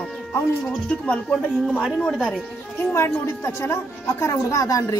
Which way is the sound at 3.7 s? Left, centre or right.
Left.